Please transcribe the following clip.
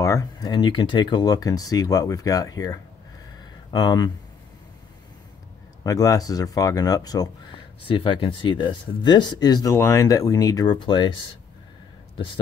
And you can take a look and see what we've got here. My glasses are fogging up, so see if I can see this. This is the line that we need to replace. The